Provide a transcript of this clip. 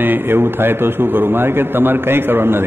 એવું થાય તો શું કરવું? મારે કે તમારે કંઈ કરવાનું નથી.